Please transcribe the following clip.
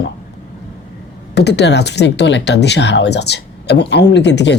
প্রতিটা রাজনৈতিক দল একটা দিশাহারা হয়ে যাচ্ছে এবং আওয়ামী লীগের দিকে।